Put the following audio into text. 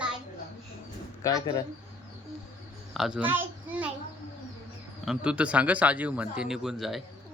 काय करा अजून? काहीच नाही. आणि तू तर सांगस आजीव म्हणते निघून जाय.